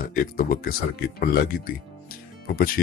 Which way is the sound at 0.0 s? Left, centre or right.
Left.